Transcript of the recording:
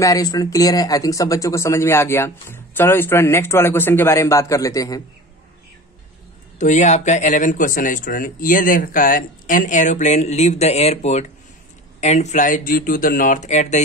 आ रही student, clear है? I think सब बच्चों को समझ में आ गया। चलो स्टूडेंट नेक्स्ट वाले क्वेश्चन के बारे में बात कर लेते हैं। तो ये आपका 11th question है स्टूडेंट। ये देख रखा है, an aeroplane leave the airport and fly due to the north at the